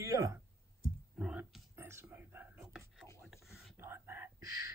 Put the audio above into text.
Right, let's move that a little bit forward, like that.